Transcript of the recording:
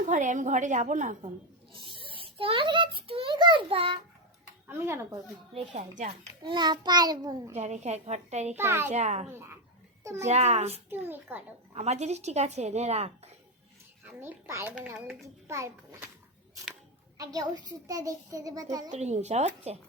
ঘরে, আমি ঘরে যাব না এখন। তোমার কাছে তুমি করবা। আমি কেন করবো? রেখে আয়, যা। না, পারবো না। যা, রেখে আয়, ঘরটা রেখে আয়, যা। পারবো না। তোমার যা। জিনিস তুমি করো। আমার জিনিস ঠিক আছে, নে রাখ। আমি পারবো না বলছি, পারবো না। আগে ওষুধটা দেখতে দেবো তাহলে। তোর হিংসা হচ্ছে।